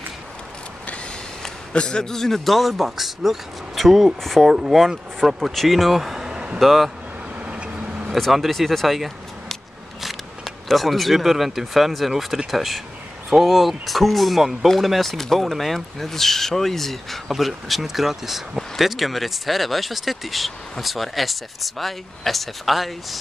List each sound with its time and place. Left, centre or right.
1.4 s a man's voice: left; by 4.5 s centre
4.5 s speech: centre
6.6 s speech: centre
7.4 s vehicle: right
8.3 s speech: centre